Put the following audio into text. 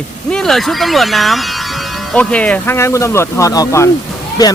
นี่เหรอชุดตำรวจน้ำโอเคถ้างั้นคุณตำรวจถอดออกก่อน